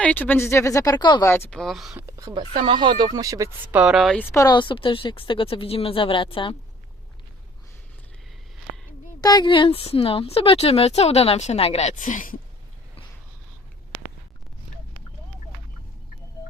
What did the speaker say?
No i czy będzie gdzie zaparkować, bo chyba samochodów musi być sporo i sporo osób też, jak z tego co widzimy, zawraca. Tak więc, no, zobaczymy, co uda nam się nagrać.